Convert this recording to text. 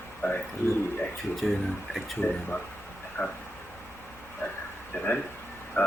ไปที่ Future นะครับ Actual นะครับ นะครับ จากนั้น